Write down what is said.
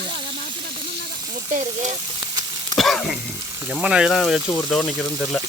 முட்டை இருக்கு. எம்ம நாழி தான் வச்சு ஒரு டோர் நிற்கிறதுன்னு தெரில.